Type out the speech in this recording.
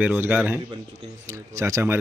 बेरोजगार हैं। बन चुके हैं इस समय थोड़ा। चाचा हमारे।